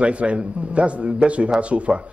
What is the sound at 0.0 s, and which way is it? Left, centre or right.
A man's voice, right.